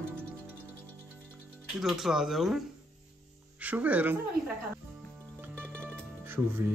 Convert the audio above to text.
E do outro lado é um chuveiro. Você vai vir pra cá? Chuveiro.